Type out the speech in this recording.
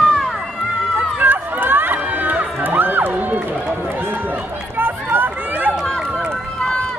Let's go, Let's go, Strawberry!